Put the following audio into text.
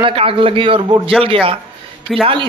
आग लगी और बोट जल गया। फिलहाल।